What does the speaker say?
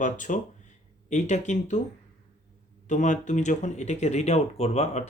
পাচ্ছ, এইটা কিন্তু তোমার, তুমি যখন এটাকে রিড আউট করবা।